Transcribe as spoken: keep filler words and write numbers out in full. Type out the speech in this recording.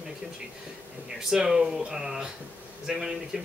Kimchi in here. So, uh, is anyone into kimchi?